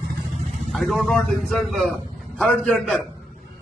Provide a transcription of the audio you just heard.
I don't want insult third gender.